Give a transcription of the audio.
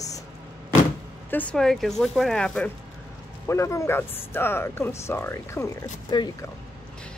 This way, because look what happened. One of them got stuck. I'm sorry. Come here. There you go.